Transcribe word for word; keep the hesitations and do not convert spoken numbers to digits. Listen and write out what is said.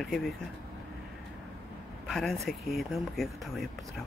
개비가 파란색이 너무 깨끗하고 예쁘더라고요.